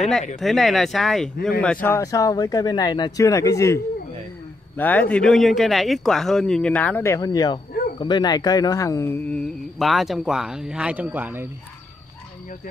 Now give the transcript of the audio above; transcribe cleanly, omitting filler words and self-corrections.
Thế này là sai, nhưng mà so với cây bên này là chưa là cái gì. Đấy, thì đương nhiên cây này ít quả hơn, nhìn cái lá nó đẹp hơn nhiều. Còn bên này cây nó hàng 300 quả, 200 quả này.